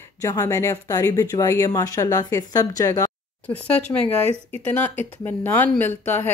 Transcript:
जहाँ मैंने अफ्तारी भिजवाई है माशाल्लाह से सब जगह। तो सच में गाइस इतना इत्मीनान मिलता है।